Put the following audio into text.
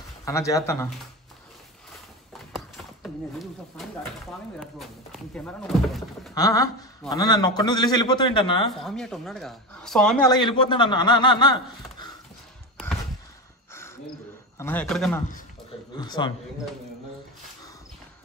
అన్న జాగ్రత్త అన్న. అన్న నన్ను ఒక్కడిని వదిలేసి వెళ్ళిపోతావు ఏంటన్నా? స్వామి అటు ఉన్నాడుగా. స్వామి అలా వెళ్ళిపోతున్నాడు అన్న. అన్న అన్న అన్న అన్న ఎక్కడికన్నా స్వామి?